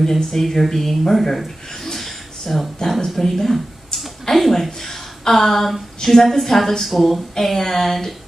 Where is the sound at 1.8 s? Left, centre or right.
Centre.